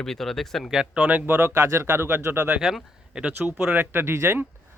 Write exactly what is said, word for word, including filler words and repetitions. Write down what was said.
ভিতরে দেখছেন গেটটা অনেক বড়, কাজের কারুকার্যটা দেখেন। এটা হচ্ছে উপরের একটা ডিজাইন।